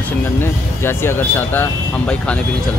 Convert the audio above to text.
दर्शन करने, जैसे अगर आता है हम भाई खाने पीने चलते।